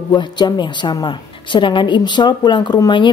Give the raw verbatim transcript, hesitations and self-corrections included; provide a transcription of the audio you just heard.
Buah jam yang sama. Sedangkan Imsol pulang ke rumahnya.